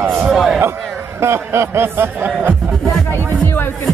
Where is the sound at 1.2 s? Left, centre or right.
Right.